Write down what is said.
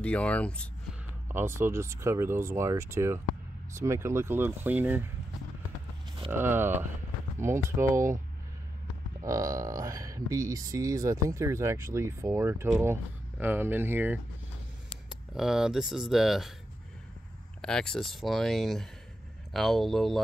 The arms also, just cover those wires too, to make it look a little cleaner. Multiple BECs. I think there's actually 4 total in here. This is the Axis Flying Owl low.